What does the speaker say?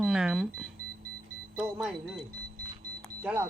องน้ำ โต๊ะใหม่เลย จะเรา